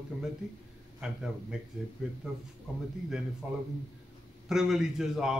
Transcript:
Committee and the Executive Committee, then the following privileges are